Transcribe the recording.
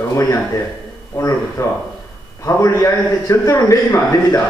어머니한테 오늘부터 밥을 이 아이한테 절대로 먹이면 안 됩니다.